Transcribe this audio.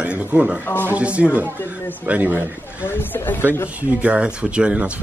In the corner. Did you see that? But anyway, thank you guys for joining us.